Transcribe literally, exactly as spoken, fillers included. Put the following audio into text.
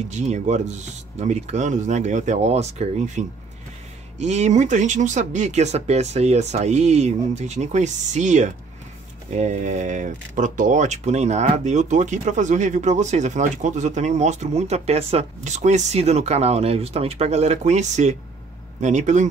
Agora dos americanos, né? Ganhou até Oscar, enfim. E muita gente não sabia que essa peça ia sair, muita gente nem conhecia é, protótipo nem nada. E eu tô aqui pra fazer o review pra vocês. Afinal de contas, eu também mostro muita peça desconhecida no canal, né? Justamente pra galera conhecer, né? Nem pelo